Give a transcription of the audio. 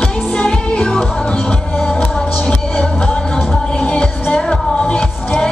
They say you only get what you give, but nobody is there all these days.